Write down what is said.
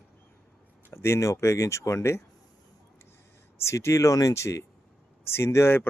దీన్ని ఉపయోగించుకోండి. సిటీలో నుంచి సింధువాయి.